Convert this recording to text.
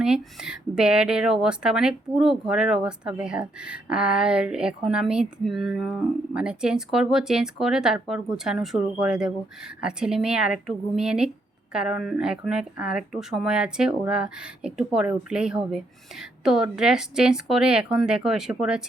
বেডের অবস্থা, মানে পুরো ঘরের অবস্থা বেহাল। আর এখন আমি মানে চেঞ্জ করব, চেঞ্জ করে তারপর গুছানো শুরু করে দেব। আর ছেলে মেয়ে আর একটু ঘুমিয়ে নিক, কারণ এখনও আর একটু সময় আছে, ওরা একটু পরে উঠলেই হবে। তো ড্রেস চেঞ্জ করে এখন দেখো এসে পড়েছি।